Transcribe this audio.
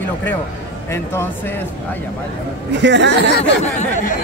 Lo creo. Entonces, ay, ya madre, ya me fui.